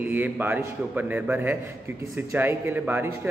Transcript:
लिए बारिश के ऊपर निर्भर है, क्योंकि सिंचाई के लिए बारिश के।